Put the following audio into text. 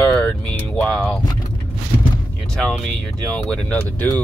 Meanwhile, you're telling me you're dealing with another dude.